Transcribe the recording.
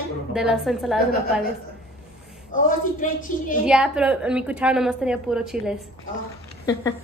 De las ensaladas de nopales. Oh, sí trae chile. Ya, pero en mi cuchara nomás tenía puro chiles. Oh.